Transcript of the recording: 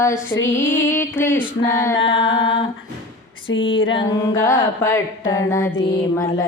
ಶ್ರೀಕೃಷ್ಣನ. ಶ್ರೀರಂಗಪಟ್ಟಣದಿ.